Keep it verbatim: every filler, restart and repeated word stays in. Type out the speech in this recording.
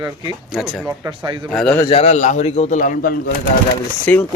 আর কি। আচ্ছা। নটটার সাইজ। হ্যাঁ, দর্শক, যারা লাহোরি কবুতর লালন পালন করে তারা জানবে সেম।